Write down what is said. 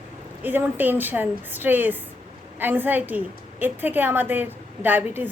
এই যেমন tension, stress, anxiety, এর থেকে আমাদের ডায়াবেটিস।